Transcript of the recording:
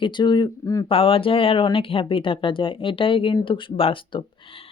কিছু পাওয়া যায় আর অনেক হ্যাপি থাকা যায়, এটাই কিন্তু বাস্তব।